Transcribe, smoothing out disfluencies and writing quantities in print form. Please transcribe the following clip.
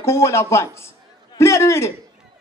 Cool vibes. Play the rhythm.